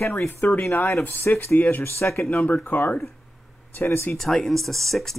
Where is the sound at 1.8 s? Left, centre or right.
Left.